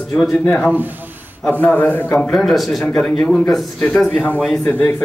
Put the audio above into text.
जो जितने हम अपना कंप्लेंट रजिस्ट्रेशन करेंगे, उनका स्टेटस भी हम वहीं से देख।